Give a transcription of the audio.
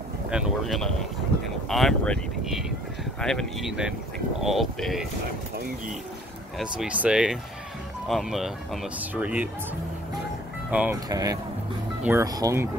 And I'm ready to eat. I haven't eaten anything all day. I'm hungry, as we say on the streets. Okay, we're hungry.